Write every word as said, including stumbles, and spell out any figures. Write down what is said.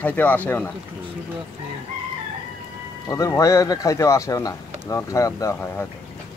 খাইতেও আসেও না, ওদের ভয়ে খাইতেও আসেও না যখন খাবার দেওয়া হয় হয়তো।